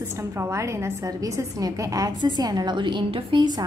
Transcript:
System provide ചെയ്യുന്ന സർവീസസിനെയൊക്കെ access ചെയ്യാനുള്ള ഒരു ഇന്റർഫേസ്.